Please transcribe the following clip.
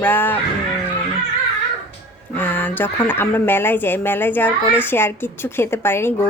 যখন আমরা মেলায় যাই, মেলায় যাওয়ার পরে সে আর কিচ্ছু খেতে পারেনি।